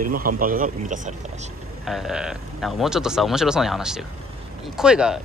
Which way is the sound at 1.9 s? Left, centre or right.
Centre.